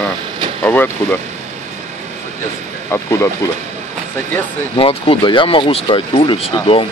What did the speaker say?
А вы откуда? С Одессы. Откуда, откуда? С Одессы. Ну откуда? Я могу сказать улицу, дом.